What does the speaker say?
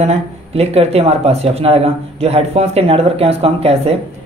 देना है। क्लिक करते ही हमारे पास ये ऑप्शन आएगा, जो हेडफोन्स के नेटवर्क है उसको हम कैसे